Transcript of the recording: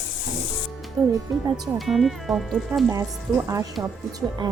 তো দেখতেই পাচ্ছ এখন আমি কতটা ব্যস্ত আর সব কিছু।